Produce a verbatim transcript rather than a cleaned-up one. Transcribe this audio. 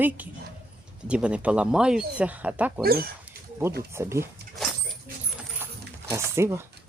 Великі, тоді вони поламаються, а так вони будуть собі красиво.